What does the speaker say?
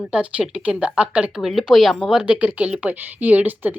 ఉంటారు చెట్టు కింద. అక్కడికి వెళ్ళిపోయి అమ్మవారి దగ్గరికి వెళ్ళిపోయి ఏడుస్తుంది.